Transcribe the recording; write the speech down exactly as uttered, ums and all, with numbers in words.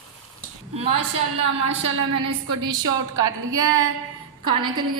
माशाल्लाह माशाल्लाह मैंने इसको डिश आउट कर लिया है खाने के लिए।